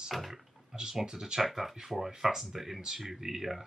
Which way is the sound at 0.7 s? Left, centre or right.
Centre.